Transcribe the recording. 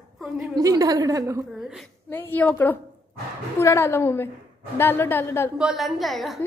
नहीं डालो डालो, नहीं ये पकड़ो, पूरा डालो मुंह में, डालो डालो डालो। बोला नहीं जाएगा।